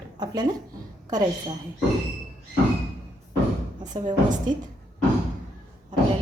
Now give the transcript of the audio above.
आपल्याला करायचं आहे. असं व्यवस्थित आपल्याला.